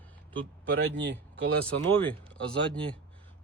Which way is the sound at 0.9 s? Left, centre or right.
Right.